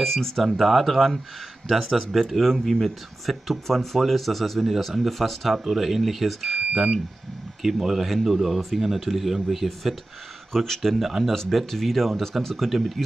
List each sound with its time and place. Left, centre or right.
0.0 s speech: centre
6.7 s speech: centre
7.8 s speech: centre
10.6 s speech: centre